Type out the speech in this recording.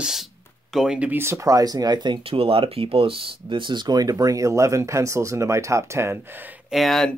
Going to be surprising, I think, to a lot of people. This is going to bring 11 pencils into my top 10. And